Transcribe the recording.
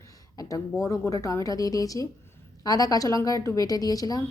একটা বড় গোটা টমেটো দিয়ে দিয়েছি, আদা কাঁচা লঙ্কা একটু বেটে দিয়েছিলাম।